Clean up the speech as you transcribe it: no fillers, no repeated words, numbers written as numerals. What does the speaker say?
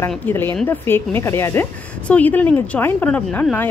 இதில் எந்த ஃபேக்குமே கிடையாது. ஸோ இதில் நீங்கள் ஜாயின் பண்ணணும் அப்படின்னா நான்